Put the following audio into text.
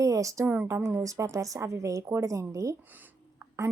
వేస్తూ ఉంటాం news papers, అవి వేయకూడదండి.